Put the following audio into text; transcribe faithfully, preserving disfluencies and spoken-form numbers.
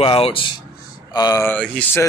Out. Uh, he said.